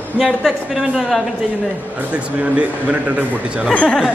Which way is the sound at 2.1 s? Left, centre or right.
Right.